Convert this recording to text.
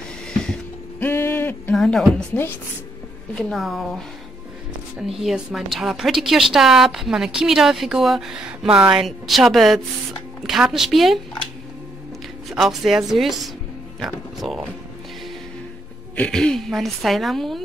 Nein, da unten ist nichts. Genau. Dann hier ist mein toller Pretty Cure Stab, meine Kimidol-Figur, mein Chobits Kartenspiel. Ist auch sehr süß. Ja, so. Meine Sailor Moon.